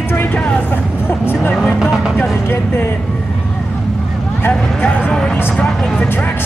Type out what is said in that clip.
Three cars, but unfortunately we're not going to get there. Have cars already struggling for traction.